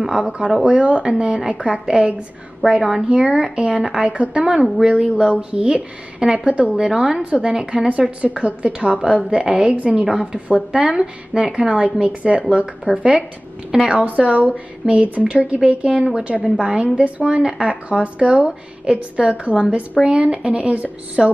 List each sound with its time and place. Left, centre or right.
0.0 s a woman's voice: centre
14.0 s a woman's voice: right